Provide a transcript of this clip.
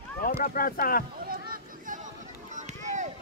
Dobra praca!